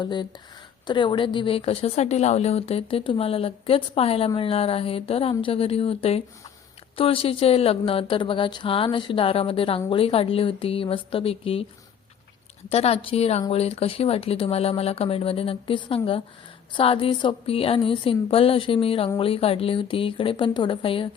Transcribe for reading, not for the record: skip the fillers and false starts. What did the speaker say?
लावलेत. तर एवढे दिवे कशासाठी लावले होते ते तुम्हाला लगेच पाहायला मिळणार आहे. तर आमच्या घरी होते तुळशीचे लग्न. तर बघा, छान अशी दारामध्ये रांगोळी काढली होती मस्तपैकी. तर आजची रांगोळी कशी वाटली तुम्हाला, मला कमेंटमध्ये नक्कीच सांगा. साधी, सोपी आणि सिंपल अशी मी रांगोळी काढली होती. इकडे पण थोडंफार.